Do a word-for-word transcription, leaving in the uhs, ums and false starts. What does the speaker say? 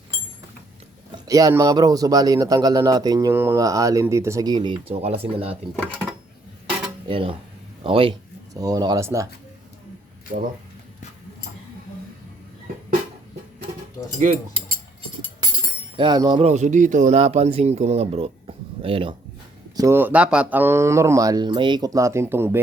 Yan mga bro, so bali natanggal na natin yung mga alin dito sa gilid. So kalasin na natin to. Ayan o. Okay. So nakalas na. Diba? Good. Ayan mga bro, so dito napansin ko mga bro. Ayan o. So dapat ang normal, maiikot natin tong.